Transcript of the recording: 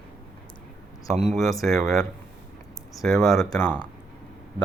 சமூக சேவகர் சேவாரத்னா.